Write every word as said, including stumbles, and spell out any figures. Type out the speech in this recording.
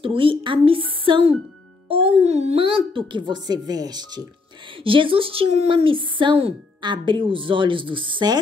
Destruir a missão ou o manto que você veste. Jesus tinha uma missão: abrir os olhos dos cegos.